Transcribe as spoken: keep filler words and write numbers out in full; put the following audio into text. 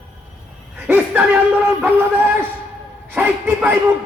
ইসলামী আন্দোলন বাংলাদেশ সেই টিপাইমুখ।